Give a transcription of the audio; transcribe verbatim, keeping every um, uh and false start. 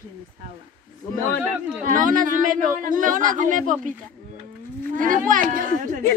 Ni sawa. Umeona? Unaona zimepo, umeona zimepo picha. Zilikuwa.